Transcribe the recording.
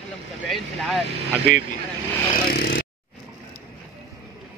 أحلى متابعين في العالم. حبيبي.